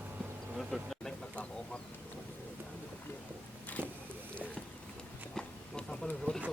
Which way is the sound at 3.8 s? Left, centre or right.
Right.